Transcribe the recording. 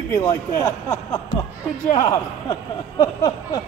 Me like that. Good job.